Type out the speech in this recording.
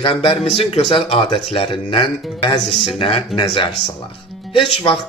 Peyğəmbərimizin gözəl adətlərindən bəzisinə nəzər salaq. Heç vaxt.